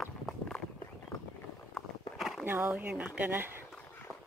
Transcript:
No, you're not gonna.